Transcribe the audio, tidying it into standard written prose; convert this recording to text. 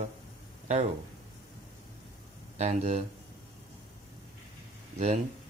arrow, and then.